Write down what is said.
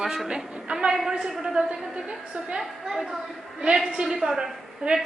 আসলে। আম্মা, এই মরিচের গুঁড়ো দাও তো এখান থেকে। Sophia, red chilli powder, red.